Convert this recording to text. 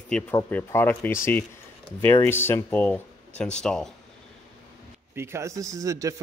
The appropriate product. We can see very simple to install. Because this is a difficult